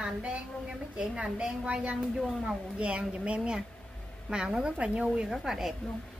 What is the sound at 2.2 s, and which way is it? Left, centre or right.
Speech, centre.